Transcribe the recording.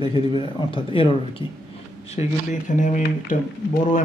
দেখে দিবে, অর্থাৎ এরর আর কি। সেইগুলি এখানে আমি একটা বড়।